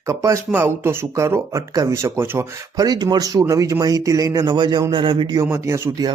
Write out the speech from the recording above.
કપાસમાં આવતો સુકારો અટકાવી શકો છો. ફરી જ મળશું નવી જ માહિતી લઈને નવા જ આવનારા વિડીયોમાં. ત્યાં સુધી.